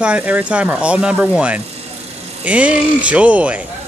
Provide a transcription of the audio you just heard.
Time, every time, or all number one. Enjoy!